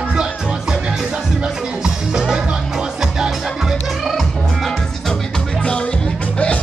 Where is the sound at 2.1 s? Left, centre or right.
Centre.